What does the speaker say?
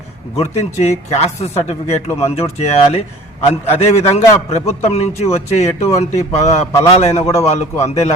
గుర్తించి క్యాస్ట్ సర్టిఫికేట్లు మంజూరు చేయాలి. అదేవిధంగా ప్రభుత్వం నుంచి వచ్చే ఎటువంటి ఫలాలైనా కూడా వాళ్ళకు అందేలా.